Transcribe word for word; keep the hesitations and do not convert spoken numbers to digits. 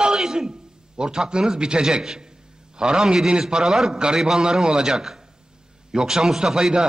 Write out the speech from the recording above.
Oluyorsun? Ortaklığınız bitecek. Haram yediğiniz paralar garibanların olacak. Yoksa Mustafa'yı da...